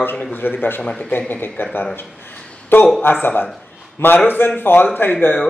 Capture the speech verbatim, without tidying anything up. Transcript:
છો અને ગુજરાતી ભાષા માટે કંઈક ને કંઈક કરતા રહો છો. તો આ સવાલ, મારો સન ફોલ થઈ ગયો.